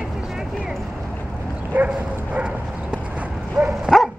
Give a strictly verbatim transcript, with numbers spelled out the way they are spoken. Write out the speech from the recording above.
Back here.